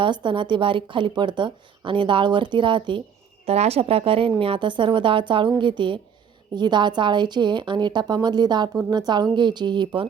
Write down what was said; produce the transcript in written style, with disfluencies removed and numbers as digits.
असतं ना ते बारीक खाली पडतं आणि डाळ वरती राहते. तर अशा प्रकारे मी आता सर्व डाळ चाळून घेते. ही डाळ चाळायची आहे आणि टपामधली डाळ पूर्ण चाळून घ्यायची ही पण.